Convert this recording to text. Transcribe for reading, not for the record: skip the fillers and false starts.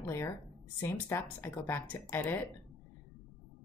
Layer, same steps. I go back to Edit,